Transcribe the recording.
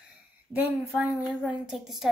Then finally, I'm going to take this